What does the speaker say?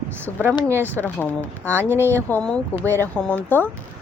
సుబ్రహ్మణ్యేశ్వర హోమం, ఆంజనేయ హోమం, కుబేర హోమంతో.